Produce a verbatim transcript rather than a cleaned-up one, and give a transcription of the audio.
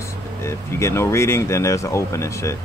If you get no reading, then there's an open and shit.